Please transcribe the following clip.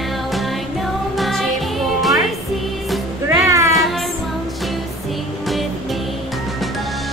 J for grapes. Won't you sing with me?